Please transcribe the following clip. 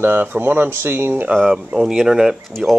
From what I'm seeing on the internet,